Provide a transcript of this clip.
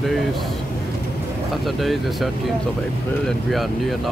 Today is Saturday, the 13th of April, and we are near now.